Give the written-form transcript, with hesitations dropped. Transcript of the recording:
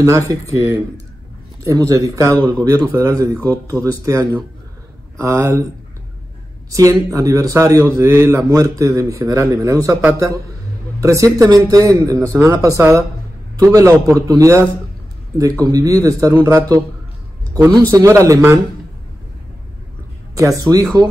Homenaje que hemos dedicado, el gobierno federal dedicó todo este año al 100 aniversario de la muerte de mi general Emiliano Zapata. Recientemente, en la semana pasada, tuve la oportunidad de convivir, de estar un rato con un señor alemán que a su hijo